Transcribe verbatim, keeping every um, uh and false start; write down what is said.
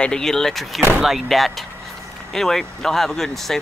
To get electrocuted like that. Anyway, y'all have a good and safe.